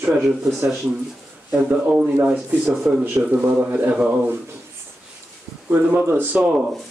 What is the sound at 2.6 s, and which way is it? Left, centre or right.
Speech, centre.